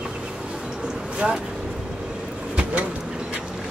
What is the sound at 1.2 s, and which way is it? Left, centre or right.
Gasp, centre.